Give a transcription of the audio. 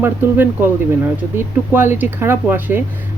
তুলবেন, কল দিবেন। আর যদি একটু কোয়ালিটি খারাপও আসে,